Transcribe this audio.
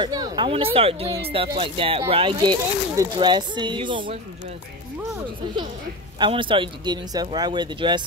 I want to start doing stuff like that where I get the dresses. You gonna wear some dresses? I want to start getting stuff where I wear the dress.